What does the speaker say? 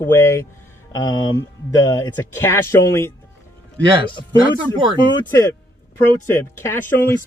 Away. It's a cash only. Yes, that's important. Food tip, pro tip, cash only.